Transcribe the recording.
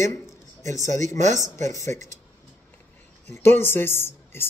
El tzadik más perfecto. Entonces, es